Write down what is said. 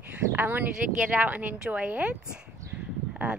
I wanted to get out and enjoy it.